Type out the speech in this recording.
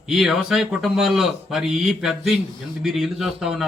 ఈ వ్యవసాయ కుటుంబాల్లో మరి ఈ పెద్ద మీరు ఇల్లు చూస్తా ఉన్నారు.